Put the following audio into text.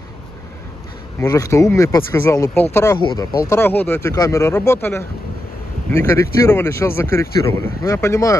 Может, кто умный подсказал, но полтора года. Полтора года эти камеры работали, не корректировали, сейчас закорректировали. Ну, я понимаю.